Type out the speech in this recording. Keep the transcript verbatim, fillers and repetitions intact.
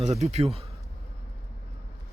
Na zadupiu.